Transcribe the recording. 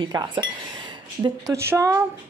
Di casa. Detto ciò,